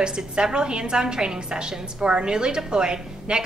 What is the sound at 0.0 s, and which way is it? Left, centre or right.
A woman's voice, right.